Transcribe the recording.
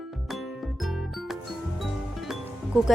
Cooker.